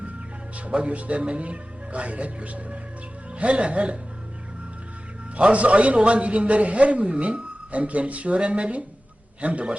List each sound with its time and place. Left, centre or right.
0.6 s a man's voice: right
5.4 s a man's voice: right